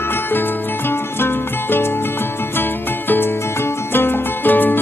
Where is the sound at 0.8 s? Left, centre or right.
Left.